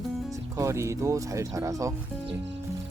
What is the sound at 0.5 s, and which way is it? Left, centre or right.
Speech, centre.